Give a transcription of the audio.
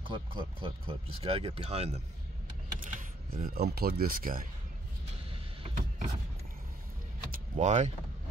Clip, clip, clip, clip. Just got to get behind them. And then unplug this guy. Why?